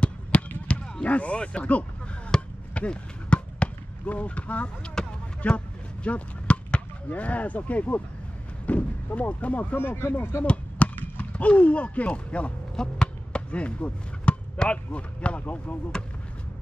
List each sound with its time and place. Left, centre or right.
0.3 s basketball bounce: left
0.7 s speech: left
2.3 s chop: centre
2.7 s basketball bounce: left
5.0 s a sound: centre
5.4 s a man's voice: left
9.9 s speech: left
10.4 s basketball bounce: left
11.0 s speech: left